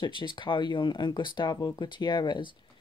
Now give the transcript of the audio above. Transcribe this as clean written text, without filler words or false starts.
Such as Carl Jung and Gustavo Gutierrez.